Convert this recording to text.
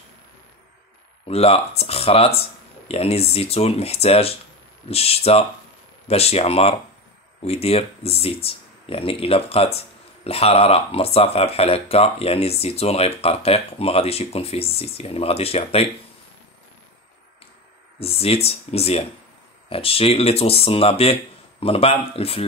ولا تاخرات، يعني الزيتون محتاج للشتاء باش يعمر ويدير الزيت. يعني الا بقات الحرارة مرتفعة بحال هكا، يعني الزيتون غيبقى رقيق وما غاديش يكون فيه الزيت، يعني ما غاديش يعطي الزيت مزيان. هادشي اللي توصلنا به من بعض.